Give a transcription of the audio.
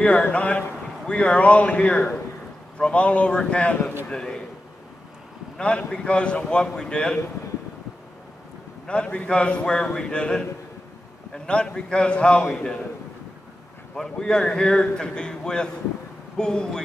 We are all here from all over Canada today, not because of what we did, not because where we did it, and not because how we did it, but we are here to be with who we